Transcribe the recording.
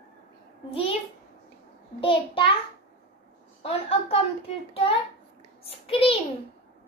View data on a computer screen.